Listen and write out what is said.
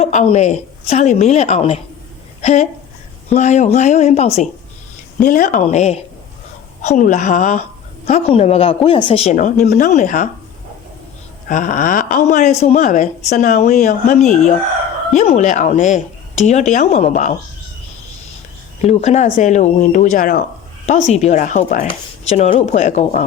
အောင်တယ်စားလေမင်းလည်းအောင်တယ်ဟဲငါရောငါရောဟင်းပေါက်စီနင်လည်းအောင်တယ်ဟုတ်လို့လားဟာငါခုံနံပါတ်က918နော်နင်မနောက်နဲ့ဟာဟာအောင်ပါတယ်ဆိုမှပဲစနာဝင်းရောမမြင့်ရောမြင့်မို့လဲအောင်တယ်ဒီတော့တယောက်မှမပါဘူးလူခဏဆဲလို့ဝင်တိုးကြတော့ပေါက်စီပြောတာဟုတ်ပါတယ်ကျွန်တော်တို့အဖွဲ့အကုန်အောင်။